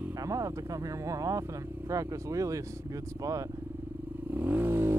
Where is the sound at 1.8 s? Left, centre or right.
Right.